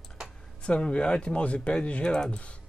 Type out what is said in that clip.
Server Art e mousepad gerados.